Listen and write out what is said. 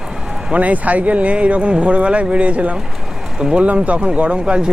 মানে এই সাইকেল নিয়ে এইরকম ভোরবেলায় বেরিয়েছিলাম। তো বললাম তখন গরমকাল ছিল।